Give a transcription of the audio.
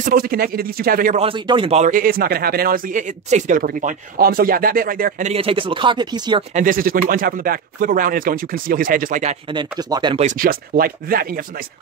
Supposed to connect into these two tabs right here, but honestly, don't even bother. It's not going to happen, and honestly, it stays together perfectly fine. So yeah, that bit right there, and then you're going to take this little cockpit piece here, and this is just going to untab from the back, flip around, and it's going to conceal his head just like that, and then just lock that in place just like that, and you have some nice